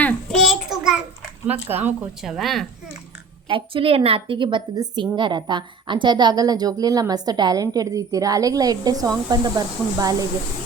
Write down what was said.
ಮಕ್ಕ ಅವ ಕೋಚವ. ಆ್ಯಕ್ಚುಲಿ ಎನ್ನ ಅತ್ತಿಗೆ ಬತ್ತದ ಸಿಂಗರ್ ಅತ, ಅಂಚಾದ ಅಗಲ್ನ ಜೋಕ್ಲೆಲ್ಲ ಮಸ್ತ್ ಟ್ಯಾಲೆಂಟೆಡ್ ದೀತೀರ. ಅಲೆಗ್ಲ ಎಡ್ಡೆ ಸಾಂಗ್ ಪಂದ ಬರ್ಪುಂಡು ಬಾಲೆಗ್.